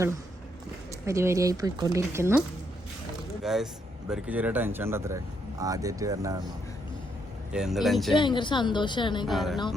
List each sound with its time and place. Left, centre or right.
1.0 s speech: centre
3.4 s speech: centre
7.5 s speech: centre
8.2 s a woman's voice: centre
9.2 s speech: centre